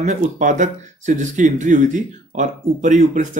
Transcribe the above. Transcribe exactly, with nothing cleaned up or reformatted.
में उत्पादक से जिसकी एंट्री हुई थी और ऊपर ही ऊपर इस।